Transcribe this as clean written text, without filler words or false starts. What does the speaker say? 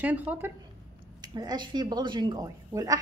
عشان خاطر ما يبقاش فيه bulging eye.